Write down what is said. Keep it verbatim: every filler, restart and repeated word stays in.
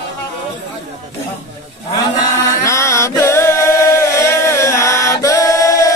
Nabe, nabe.